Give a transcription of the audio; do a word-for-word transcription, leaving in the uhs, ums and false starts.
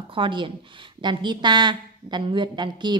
Accordion, đàn guitar, đàn nguyệt, đàn kìm.